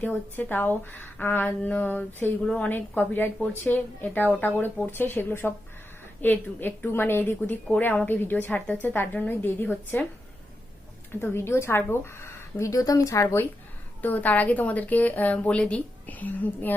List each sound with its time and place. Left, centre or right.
0.0 s a woman's voice: left
2.4 s a woman's voice: centre
2.6 s a woman's voice: left
11.1 s speech: left
14.0 s a woman's voice: left